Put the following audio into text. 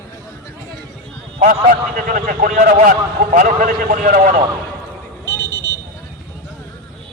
First shot দিতে চলেছে কনিয়ারা one, খুব ভালো খেলেছে কনিয়ারা ওয়ানও।